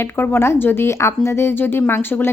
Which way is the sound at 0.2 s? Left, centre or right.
Left.